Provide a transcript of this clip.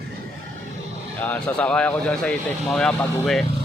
Yan, sasakay ako dyan sa ATX mamaya pag uwi.